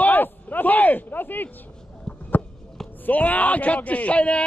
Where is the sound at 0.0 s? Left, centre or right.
Left.